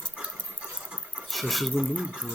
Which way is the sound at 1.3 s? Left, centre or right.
Centre.